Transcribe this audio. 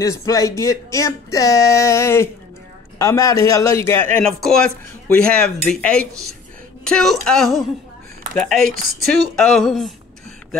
This plate get empty. I'm out of here. I love you guys. And of course, we have the H2O, the H2O, the